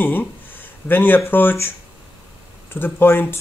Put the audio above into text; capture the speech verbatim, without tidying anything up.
When you approach to the point.